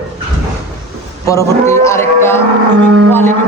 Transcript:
পরবর্তী আরেকটা খুবই কোয়ালিটি।